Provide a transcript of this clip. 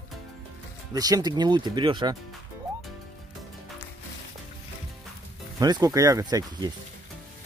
Зачем ты гнилую-то берешь, а? Смотри, сколько ягод всяких есть.